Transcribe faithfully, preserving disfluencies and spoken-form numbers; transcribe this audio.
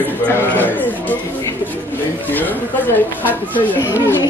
Bye. Thank you. Because you're happy, so you're.